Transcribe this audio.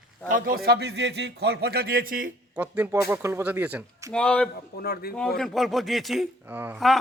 তাও 10-26 দিয়েছি, খোল পচা দিয়েছি। কতদিন পর পর খোল পচা দিয়েছেন? 15 দিন। 15 দিন পর পর দিয়েছি। হ্যাঁ।